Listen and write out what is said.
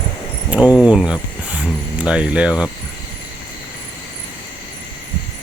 โน่นครับ ได้แล้วครับ